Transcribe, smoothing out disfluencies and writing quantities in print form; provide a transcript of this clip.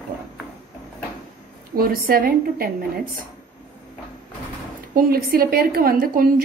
ஒரு 7 to 10 minutes. உங்களுக்கு சில பேருக்கு வந்து கொஞ்சம்.